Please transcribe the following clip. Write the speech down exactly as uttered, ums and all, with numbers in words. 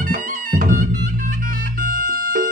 (no speech)